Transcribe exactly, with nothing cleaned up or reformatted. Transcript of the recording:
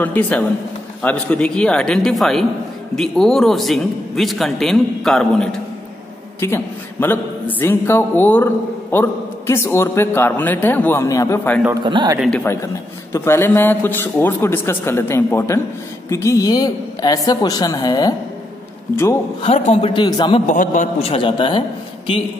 सत्ताईस, आप इसको देखिए, identify the ore of zinc which contain carbonate. ठीक है, मतलब जिंक का ओर और किस ओर पे कार्बोनेट है वो हमने यहाँ पे फाइंड आउट करना है, आइडेंटिफाई करना है। तो पहले मैं कुछ ओर्स को डिस्कस कर लेते हैं इंपॉर्टेंट, क्योंकि ये ऐसा क्वेश्चन है जो हर कॉम्पिटिटिव एग्जाम में बहुत बार पूछा जाता है कि।